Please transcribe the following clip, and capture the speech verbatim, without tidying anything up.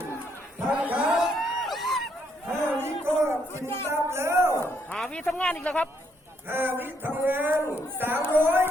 ท่านครับ ห้าวิก็กินตับแล้ว หาวิทำงานอีกแล้วครับ ห้าวิทำงานสามร้อย